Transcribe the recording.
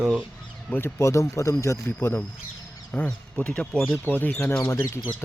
তো বলছে পদম পদম যত বিপদম, হ্যাঁ, প্রতিটা পদে পদে এখানে আমাদের কী করতে